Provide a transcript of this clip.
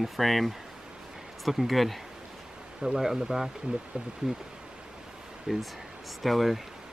The frame, it's looking good. That light on the back of the peak is stellar.